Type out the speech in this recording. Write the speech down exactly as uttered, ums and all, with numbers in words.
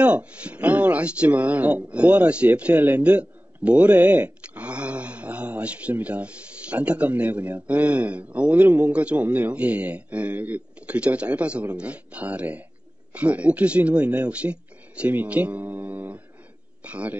아, 오늘 아쉽지만. 어, 고아라 씨, 에프티아일랜드 뭐래? 아, 아, 아쉽습니다. 안타깝네요, 그냥. 네. 아, 오늘은 뭔가 좀 없네요. 예, 예. 예, 여기 글자가 짧아서 그런가? 바래. 뭐, 바래. 웃길 수 있는 거 있나요, 혹시? 재미있게? 어, 바래.